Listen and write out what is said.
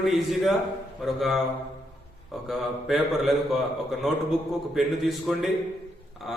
ఈజీగా మరి ఒక పేపర్ లేదా ఒక నోట్ బుక్, ఒక పెన్ను తీసుకోండి.